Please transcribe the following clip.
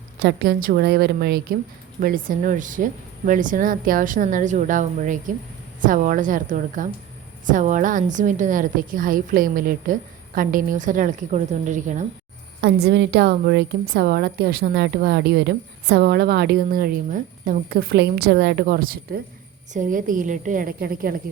ചട്ടി ഒന്ന് ചൂടായി വരുമ്പോഴേക്കും വെളിച്ചെണ്ണ ഒഴിച്ച് വെളിച്ചെണ്ണ അത്യാവശ്യം നന്നായിട്ട് ചൂടാവുമ്പോഴേക്കും സവാള ചേർത്ത് കൊടുക്കാം. സവാള 5 മിനിറ്റ് നേരത്തേക്ക് ഹൈ ഫ്ലെയിമിലിട്ട് കണ്ടിന്യൂസ് ആയിട്ട് ഇളക്കി കൊടുത്തുകൊണ്ടിരിക്കണം. 5 മിനിറ്റ് ആകുമ്പോഴേക്കും സവാള അത്യാവശ്യം നന്നായിട്ട് വാടി വരും. സവാള വാടി വന്ന് കഴിയുമ്പോൾ നമുക്ക് ഫ്ലെയിം ചെറുതായിട്ട് കുറച്ചിട്ട് ചെറിയ തീയിലിട്ട് ഇടയ്ക്കിടയ്ക്ക് ഇളക്കി.